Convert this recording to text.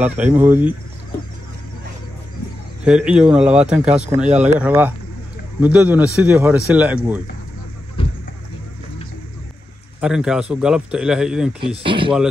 Qiimahoodii reer Ciyowna 20,000 ayaa laga rabaa, muddaduna sidii hore si la eg wey. Arrinkaasu galabta Ilaahay idankiis waa la.